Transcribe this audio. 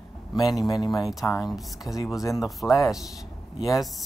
Many, many, many times, because he was in the flesh. Yes.